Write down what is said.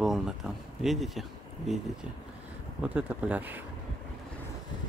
Волны там. Видите? Видите? Вот это пляж.